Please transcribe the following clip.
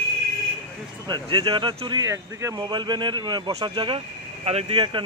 যে জায়গাটা চুরি, একদিকে মোবাইল ভ্যানের বসার জায়গা, আরেকদিকে একটা।